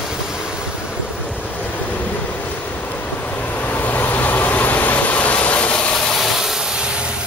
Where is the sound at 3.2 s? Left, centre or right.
Left.